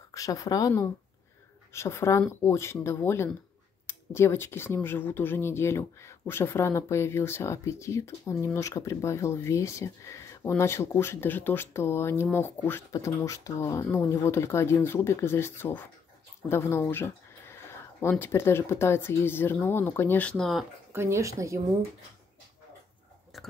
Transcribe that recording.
К Шафрану. Шафран очень доволен. Девочки с ним живут уже неделю. У Шафрана появился аппетит, он немножко прибавил в весе. Он начал кушать даже то, что не мог кушать, потому что, ну, у него только один зубик из резцов. Давно уже. Он теперь даже пытается есть зерно, но, конечно, ему как